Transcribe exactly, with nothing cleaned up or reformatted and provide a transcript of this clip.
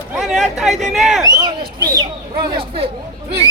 ನಾನು ಹೇಳ್ತಾ ಇದ್ದೀನಿ.